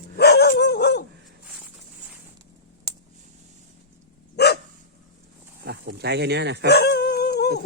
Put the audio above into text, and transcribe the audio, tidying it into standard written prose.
ผมใช้แค่นี้นะครับ